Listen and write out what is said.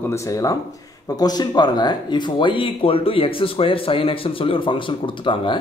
வந்து செய்யலாம். இப்போ கொஸ்டின் பாருங்கள். If y equal to x square sin xன்னு சொல்லி ஒரு ஃபங்க்ஷன் கொடுத்துட்டாங்க.